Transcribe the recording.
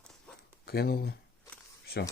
Кинули. Все.